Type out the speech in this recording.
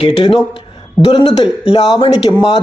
കേട്ടിരുന്നു. ദുരന്തത്തിൽ ലാവണിക്കും.